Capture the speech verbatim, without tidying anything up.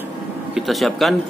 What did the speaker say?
Kita siapkan.